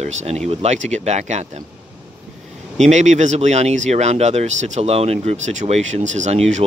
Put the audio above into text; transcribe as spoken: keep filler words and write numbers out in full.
And he would like to get back at them. He may be visibly uneasy around others, sits alone in group situations, his unusual